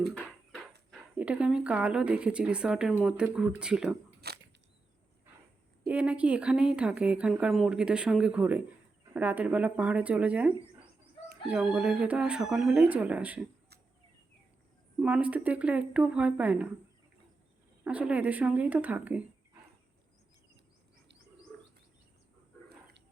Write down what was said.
এটাকে আমি কালও দেখেছি রিসর্টের মধ্যে ঘুরছিল। এ নাকি এখানেই থাকে, এখানকার মুরগিদের সঙ্গে ঘোরে। রাতের বেলা পাহাড়ে চলে যায় জঙ্গলের ভেতর, আর সকাল হলেই চলে আসে। মানুষদের দেখলে একটুও ভয় পায় না, আসলে এদের সঙ্গেই তো থাকে।